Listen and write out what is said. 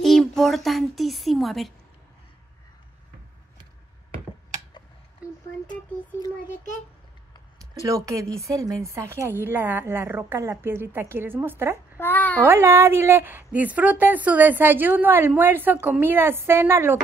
Importantísimo, a ver. ¿Importantísimo de qué? Lo que dice el mensaje ahí, la roca, la piedrita, ¿quieres mostrar? Wow. Hola, dile, disfruten su desayuno, almuerzo, comida, cena, lo